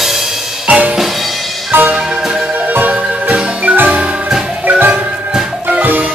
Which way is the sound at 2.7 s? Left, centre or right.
Right.